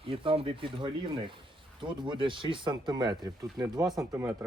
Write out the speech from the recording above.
І там, де підголівник, тут буде 6 см. Тут не 2 см.